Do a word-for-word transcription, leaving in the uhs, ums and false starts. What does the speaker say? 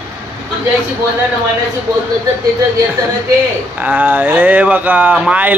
तुझ्याशी बोलला ना, माझ्याशी बोललो तर तिथं घेतं ना ते. हा, ए बघा माय.